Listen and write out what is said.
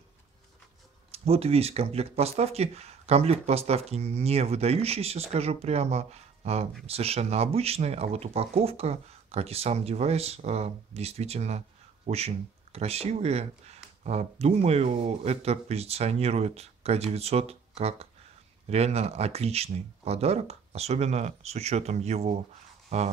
Вот и весь комплект поставки. Комплект поставки не выдающийся, скажу прямо, совершенно обычный, а вот упаковка, как и сам девайс, действительно очень красивые. Думаю, это позиционирует K900 как реально отличный подарок, особенно с учетом его